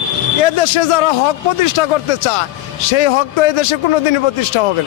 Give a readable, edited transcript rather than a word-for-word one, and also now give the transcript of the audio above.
এদেশে যারা হক প্রতিষ্ঠা করতে চায় সেই হক তো এদেশে কোনোদিনই প্রতিষ্ঠা হবে না।